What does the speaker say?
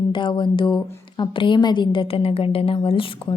ಒಂದು ಪ್ರೇಮದಿಂದ ತನ್ನ ಗಂಡನ ಒಲಿಸ್ಕೊಂಡು.